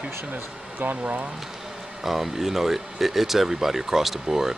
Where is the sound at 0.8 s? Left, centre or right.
Right.